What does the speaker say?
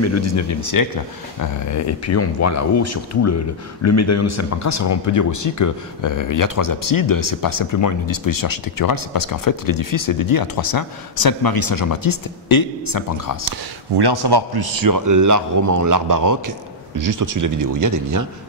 Et le 19e siècle. Et puis on voit là-haut surtout le médaillon de Saint-Pancrace. Alors on peut dire aussi qu'il y a trois absides, c'est pas simplement une disposition architecturale, c'est parce qu'en fait l'édifice est dédié à trois saints, Sainte Marie, Saint Jean-Baptiste et Saint Pancrace. Vous voulez en savoir plus sur l'art roman, l'art baroque? Juste au-dessus de la vidéo, il y a des liens.